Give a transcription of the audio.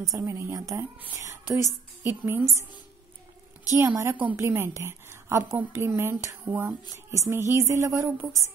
Answer में नहीं आता है। तो इस it means कि हमारा कॉम्प्लीमेंट है। अब कॉम्प्लीमेंट हुआ इसमें, he is a lover of books.